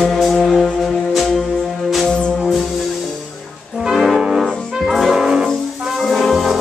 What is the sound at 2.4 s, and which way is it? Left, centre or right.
Music, centre.